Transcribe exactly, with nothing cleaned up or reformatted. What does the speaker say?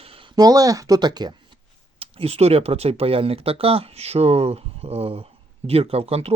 Ну, але то таке. Історія про цей паяльник така, що е, дірка в контролі.